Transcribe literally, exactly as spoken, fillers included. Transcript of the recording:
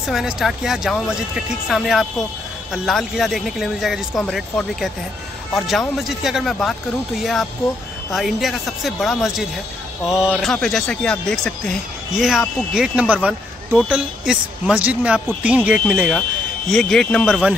से मैंने स्टार्ट किया है। जामा मस्जिद के ठीक सामने आपको लाल किला देखने के लिए मिल जाएगा, जिसको हम रेड फोर्ट भी कहते हैं। और जामा मस्जिद की अगर मैं बात करूं तो ये आपको इंडिया का सबसे बड़ा मस्जिद है। और यहाँ पे जैसा कि आप देख सकते हैं, ये है आपको gate number one. Total इस मस्जिद में आपको तीन गेट मिलेगा। ये gate number one.